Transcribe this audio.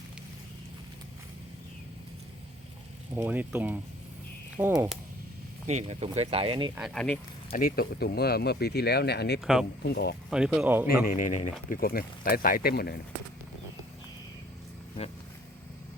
โอ้โหนี่ตุ่ม โอ้ นี่นะตุ่มใสๆอันนี้ตุ่มเมื่อปีที่แล้วเนี่ยอันนี้ ครับ ตุ่มเพิ่งออก อันนี้เพิ่งออก นี่ เนาะ นี่นี่นี่พี่กบนี่ใสๆเต็มหมดเลยนะ